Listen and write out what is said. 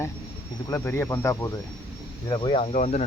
இதுக்குள்ளே பெரிய பந்தா போகுது. இதில் போய் அங்கே வந்து.